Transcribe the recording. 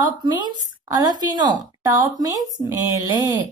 Top means, all of you know, top means ಮೇಲೆ.